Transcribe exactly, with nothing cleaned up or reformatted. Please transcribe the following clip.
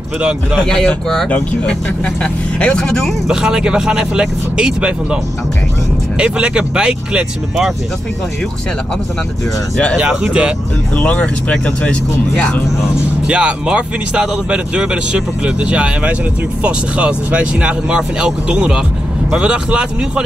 Bedankt, bedankt. Jij ook hoor. Dankjewel. Hey, wat gaan we doen? We gaan, lekker, we gaan even lekker eten bij Van Dam. Oké, eten. Even lekker bijkletsen met Marvin. Dat vind ik wel heel gezellig, anders dan aan de deur. Ja, Ja, goed hè? Een, een langer gesprek dan twee seconden. Ja. Dat is ook wel. Ja, Marvin die staat altijd bij de deur bij de Supperclub. Dus ja, en wij zijn natuurlijk vaste gast. Dus wij zien eigenlijk Marvin elke donderdag. Maar we dachten, laten we nu gewoon